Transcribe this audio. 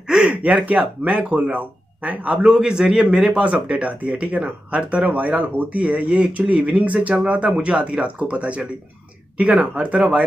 यार क्या मैं खोल रहा हूँ, आप लोगों के जरिए मेरे पास अपडेट आती है, ठीक है ना। हर तरह वायरल होती है। ये एक्चुअली इवनिंग से चल रहा था, मुझे आधी रात को पता चली, ठीक है ना। हर तरह वायरल।